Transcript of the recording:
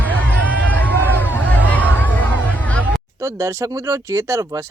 તો દર્શક મિત્રો, ચૈતર.